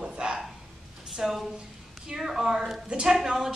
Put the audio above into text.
With that. So here are the technology.